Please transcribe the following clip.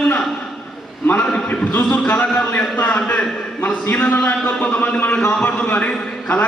మన ఇప్పుడు చూస్తున్న కళాకారులు ఎంత అంటే మన సీనన్న లాంటి వాళ్ళు కొంతమంది మనల్ని కాపాడుతున్నారు, కానీ.